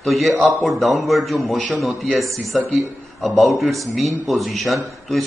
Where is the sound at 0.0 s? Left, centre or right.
Centre.